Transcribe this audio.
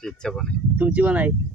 इच्छा पण आहे. तुमची पण आहे.